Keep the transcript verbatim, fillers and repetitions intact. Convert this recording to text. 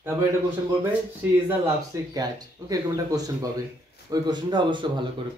তারপর একটা কোশ্চেন পড়বে, she is a lovesick cat. Okay, এরকম একটা কোশ্চেন পাবে, ওই কোশ্চেনটা অবশ্য ভালো করে।